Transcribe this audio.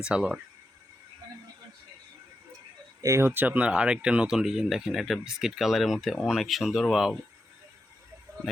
সালোয়ার। এই হচ্ছে আপনার আরেকটা নতুন ডিজাইন দেখেন, এটা বিস্কিট কালারের মধ্যে অনেক সুন্দর, ওয়াও।